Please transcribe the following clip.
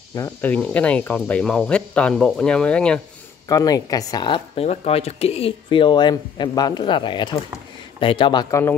Đó, từ những cái này còn 7 màu hết toàn bộ nha mấy bác nha. Con này cả xã mấy bác coi cho kỹ video em bán rất là rẻ thôi, để cho bà con nông.